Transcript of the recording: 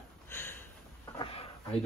I